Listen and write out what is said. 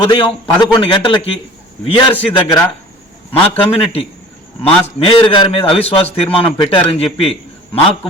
ఉదయం 11 గంటలకి విఆర్సి దగ్గర మా కమ్యూనిటీ మా మేయర్ గారి మీద అవిశ్వాస తీర్మానం పెట్టారని చెప్పి మాకు.